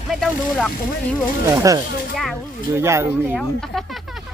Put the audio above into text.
ไม่ต้องดูหรอกอุ๋งอิงอุ๋งอิงดูย่าอุ๋งอิง ดูย่าอุ๋งอิง